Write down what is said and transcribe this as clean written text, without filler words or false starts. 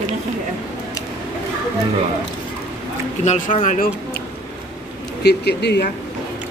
Enggak. Kinal sa ngai lou. Kit kit di ya.